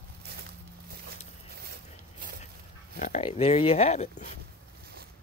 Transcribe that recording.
All right, there you have it.